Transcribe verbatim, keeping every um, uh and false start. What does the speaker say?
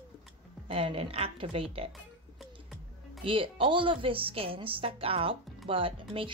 And then activate it. You, all of this can stack up, but make